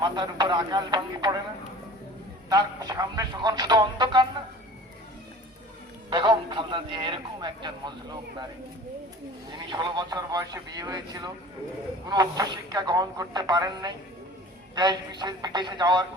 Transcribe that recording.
মাথার উপর আকাশ ভাঙ্গি পড়ে না, তার সামনে তখন শুধু অন্ধকার না। বেগম খালেদা জিয়া এরকম একজন মজলুম নারী, যিনি 16 বছর বয়সে বিয়ে হয়েছিল, কোনো উচ্চশিক্ষা গ্রহণ করতে পারেন নাই, দেশ বিদেশে যাওয়ার।